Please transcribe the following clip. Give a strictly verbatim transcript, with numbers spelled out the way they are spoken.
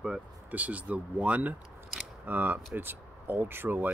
But this is the one. Uh, it's ultra light.